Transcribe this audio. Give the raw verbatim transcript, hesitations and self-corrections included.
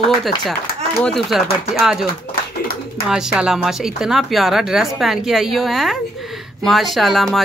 बहुत अच्छा, बहुत खूबसूरत पढ़ती। आ जाओ। माशाल्लाह माशा, इतना प्यारा ड्रेस पहन के आई हो हैं, माशाल्लाह।